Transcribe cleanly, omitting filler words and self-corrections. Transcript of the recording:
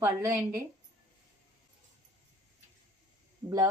పళ్ళు అండి. బ్లౌజ్.